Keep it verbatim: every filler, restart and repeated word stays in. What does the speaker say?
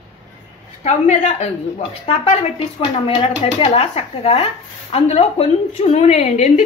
Stove మీద తప్పాలు పెట్టేసుకోండి అమ్మ, ఇలాంటి తప్పేలా చక్కగా. అందులో కొంచెం నూనె వేయండి. ఎందుకు?